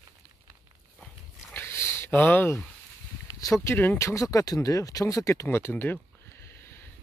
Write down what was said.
아, 석질은 청석 같은데요. 청석계통 같은데요.